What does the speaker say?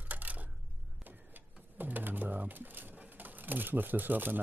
And just lift this up and